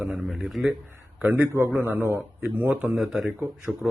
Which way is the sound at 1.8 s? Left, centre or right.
Right.